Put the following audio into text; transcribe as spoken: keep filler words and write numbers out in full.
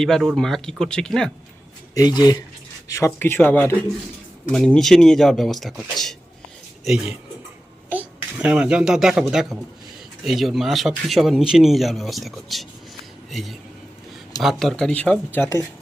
এইবার ওর মা কি করছে কি না, এই যে সব কিছু আবার মানে নিচে নিয়ে যাওয়ার ব্যবস্থা করছে। এই যে, হ্যাঁ মা, যাও, দাও, দেখাবো দেখাবো। এই যে ওর মা সব কিছু আবার নিচে নিয়ে যাওয়ার ব্যবস্থা করছে। এই যে ভাত তরকারি সব যাতে।